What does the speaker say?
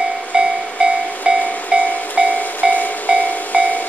(no speech)